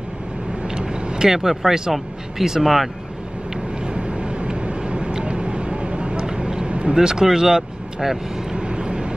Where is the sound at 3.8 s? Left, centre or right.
Right.